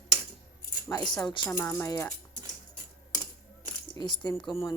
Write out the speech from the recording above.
Maisahog siya mamaya. I-steam ko muna.